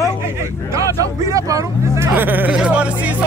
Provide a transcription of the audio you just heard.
Y'all don't beat up on him. We just want to see.